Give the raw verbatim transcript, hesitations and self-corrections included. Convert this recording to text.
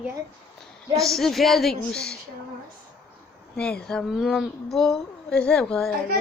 Gel. Üstüne bir şeyler dökmüş. Bir şey olmaz. Neyse tamam bu yeter bu kadar herhalde.